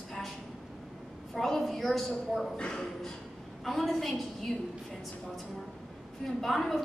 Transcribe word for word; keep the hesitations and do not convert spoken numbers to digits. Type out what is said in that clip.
Passion, for all of your support over the years. I want to thank you, fans of Baltimore, from the bottom of